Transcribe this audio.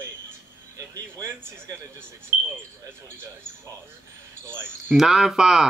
If he wins, he's gonna just explode. That's what he does. Pause. So like 9-5.